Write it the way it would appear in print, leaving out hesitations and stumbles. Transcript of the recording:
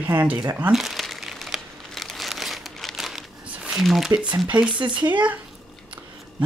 Handy, that one. There's a few more bits and pieces here.